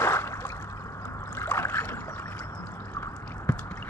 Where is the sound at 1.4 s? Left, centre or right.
Left.